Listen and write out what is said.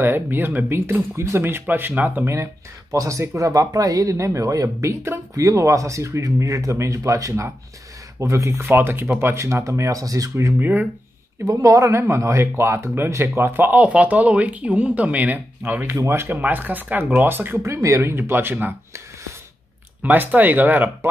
É mesmo, é bem tranquilo também de platinar também, né? Possa ser que eu já vá pra ele, né, meu? Olha, bem tranquilo o Assassin's Creed Mirage também de platinar. Vou ver o que que falta aqui pra platinar também o Assassin's Creed Mirage. E vambora, né, mano? O R4, grande R4. Ó, falta o Alan Wake 1 também, né? O Alan Wake 1 acho que é mais casca grossa que o primeiro, hein, de platinar. Mas tá aí, galera.